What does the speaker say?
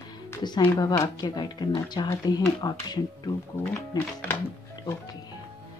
तो साईं बाबा आप क्या गाइड करना चाहते हैं ऑप्शन 2 को? Next, okay.